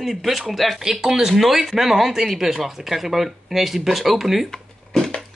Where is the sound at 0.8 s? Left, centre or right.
Centre.